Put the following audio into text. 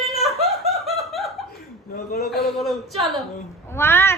না, করো করো করো। চলো। ওয়ান।